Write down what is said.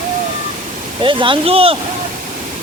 ए झांजू.